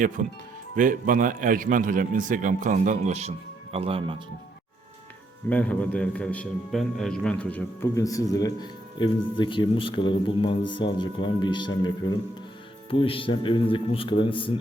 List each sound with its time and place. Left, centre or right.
0.2 s a man's voice: right
5.5 s a man's voice: centre